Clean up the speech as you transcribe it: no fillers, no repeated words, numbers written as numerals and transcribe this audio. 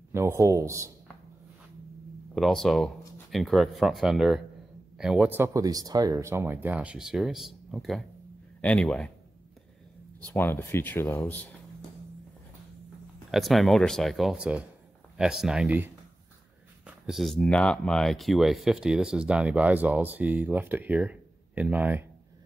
No holes, but also incorrect front fender. And what's up with these tires? Oh my gosh, you serious? Okay. Anyway, just wanted to feature those. That's my motorcycle. It's a S90. This is not my QA50. This is Donnie Bizal's. He left it here in my